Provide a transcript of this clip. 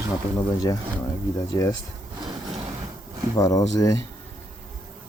Na pewno będzie, no, jak widać jest. I warozy.